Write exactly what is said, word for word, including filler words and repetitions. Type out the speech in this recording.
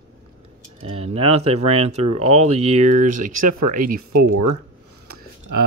And now that they've ran through all the years except for eighty-four,